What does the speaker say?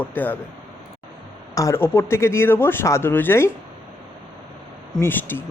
করতে হবে। আর ওপর থেকে দিয়ে দেবো স্বাদ অনুযায়ী মিষ্টি।